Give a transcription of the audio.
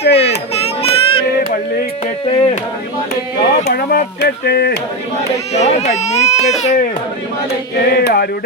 പള്ളിക്കെട്ട്, ആ പഴമക്കെട്ട്, ആ കന്നിക്കെട്ട്, ആരുടെ?